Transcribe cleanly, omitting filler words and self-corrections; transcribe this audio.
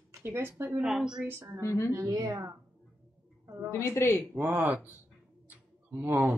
Do you guys play Uno in Greece or no? Mm-hmm. Yeah. Dimitri. What? Come on.